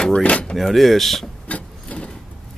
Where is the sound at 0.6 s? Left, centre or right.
Centre.